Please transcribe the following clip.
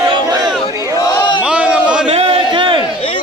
मांग हमारी।